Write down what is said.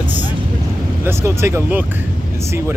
Let's go take a look and see what